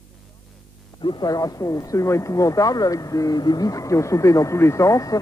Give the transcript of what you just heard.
Déflagration absolument épouvantable avec des vitres qui ont sauté dans tous les sens.